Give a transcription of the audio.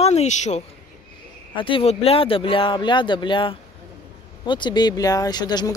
Еще. А ты вот бля да бля, бля да бля. Вот тебе и бля. Еще даже.